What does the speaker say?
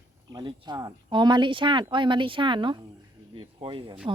มะลิชาติ อ๋อมะลิชาติ อ้อยมะลิชาติเนาะ บีบค่อยกัน